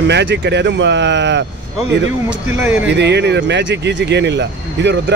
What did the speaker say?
Magic கிடையாது. ಇದು ಏನಿದೆ ಮ್ಯಾಜಿಕ್ ಗೀಜಿಕ್ ಏನಿಲ್ಲ. ಇದು ರುದ್ರ.